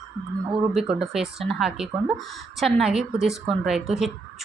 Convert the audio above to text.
ರುಬ್ಬಿಕೊಂಡ ಪೇಸ್ಟನ್ನು ಹಾಕಿಕೊಂಡು ಚೆನ್ನಾಗಿ ಕುದಿಸ್ಕೊಂಡ್ರಾಯಿತು. ಹೆಚ್ಚು.